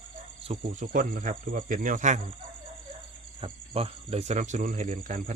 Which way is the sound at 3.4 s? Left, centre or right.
Right.